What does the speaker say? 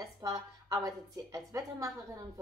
ESPA arbeitet sie als Wettermacherin und